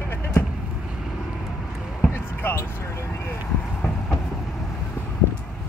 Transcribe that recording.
It's a collar shirt every day.